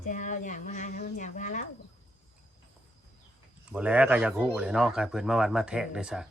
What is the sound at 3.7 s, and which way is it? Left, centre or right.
Speech, centre.